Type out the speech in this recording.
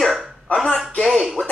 I'm not gay. What the